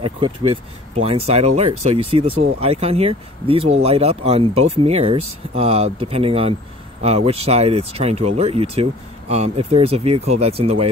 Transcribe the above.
Equipped with blindside alert. So you see this little icon here? These will light up on both mirrors, depending on which side it's trying to alert you to, if there is a vehicle that's in the way.